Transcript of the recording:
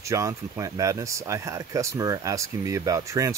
John from Plant Madness. I had a customer asking me about